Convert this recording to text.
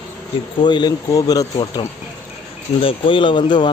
இக்கோயிலின் கோபுர தோற்றம். இந்த கோயிலை வந்து.